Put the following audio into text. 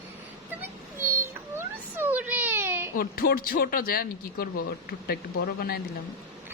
তুমি কি করছো রে? ওর ঠোঁট ছোট যে আমি কি করব, ওর ঠোঁটটা একটু বড় বানায় দিলাম।